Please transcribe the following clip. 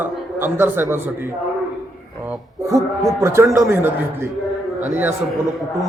आमदार साहेबांसाठी खूप खूप प्रचंड मेहनत घेतली आणि या संपूर्ण कुटुंब.